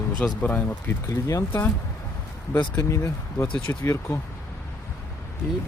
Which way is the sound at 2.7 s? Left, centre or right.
Left.